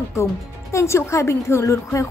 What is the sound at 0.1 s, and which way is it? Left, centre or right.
Speech, left.